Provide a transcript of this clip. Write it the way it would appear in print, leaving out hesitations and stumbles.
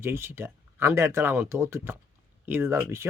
ஜெயிச்சிட்ட, அந்த இடத்துல அவன் தோத்துட்டான். இதுதான் விஷயம்.